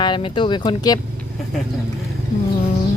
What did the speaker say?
แม่ตู้เป็นคนเก็บ